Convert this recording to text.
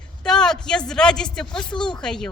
Так, я з радістю послухаю.